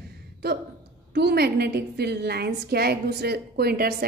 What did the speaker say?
तो to magnetic field lines क्या एक दूसरे को इंटरसेक्ट।